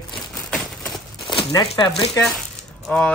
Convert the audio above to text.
Net fabric है और।